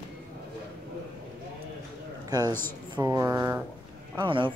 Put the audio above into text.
Because for, I don't know,